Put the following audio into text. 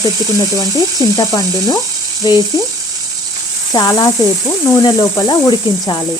పెట్టుకున్నటువంటి చింతపండును వేసి చాలాసేపు నూనె లోపల ఉడికించాలి.